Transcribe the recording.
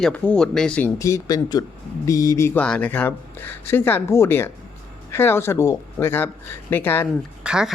จะพูดในสิ่งที่เป็นจุดดีดีกว่านะครับ ซึ่งการพูดเนี่ย ให้เราสะดวกนะครับในการค้า